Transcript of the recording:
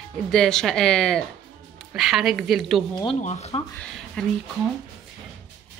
الحريق ديال الدهون. واخا عليكم.